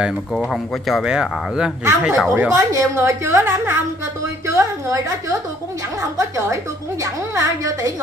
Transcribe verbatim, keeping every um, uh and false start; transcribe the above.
Mà cô không có cho bé ở á, thì thấy tội không thì cũng không? Có nhiều người chứa lắm không, tôi chứa người đó chứa tôi cũng vẫn không có chửi, tôi cũng vẫn vô tỷ.